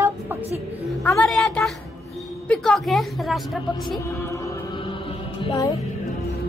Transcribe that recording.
पक्षी हमारे यहाँ का पिकॉक है, राष्ट्र पक्षी। बाय।